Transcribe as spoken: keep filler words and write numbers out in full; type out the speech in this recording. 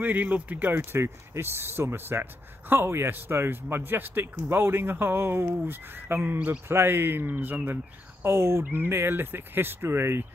Really love to go to is Somerset. Oh yes, those majestic rolling hills and the plains and the old Neolithic history.